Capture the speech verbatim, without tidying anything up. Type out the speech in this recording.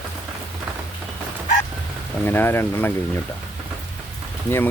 അങ്ങനെ ആ രണ്ടെണ്ണം കഴിഞ്ഞിട്ടാ. ഇനി നമുക്ക്.